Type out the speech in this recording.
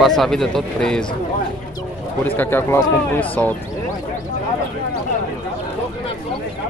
Passa a vida toda preso. Por isso que aqui é o compro e solto.